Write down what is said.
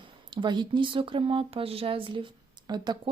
Вагітність, зокрема, паж жезлів. Також.